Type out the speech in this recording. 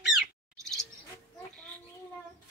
(no speech)